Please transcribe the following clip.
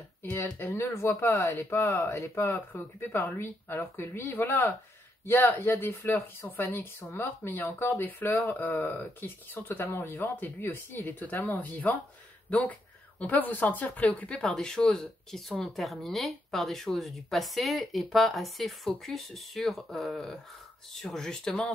Et elle ne le voit pas, elle est pas préoccupée par lui. Alors que lui, voilà, il y a des fleurs qui sont fanées, qui sont mortes, mais il y a encore des fleurs qui sont totalement vivantes. Et lui aussi, il est totalement vivant. Donc, on peut vous sentir préoccupé par des choses qui sont terminées, par des choses du passé, et pas assez focus sur justement.